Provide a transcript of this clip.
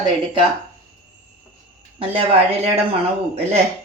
അതെടുക്കാം. നല്ല വാഴയിലയുടെ മണവും അല്ലേ?